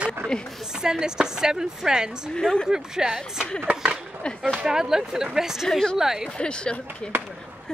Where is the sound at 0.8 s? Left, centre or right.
Centre.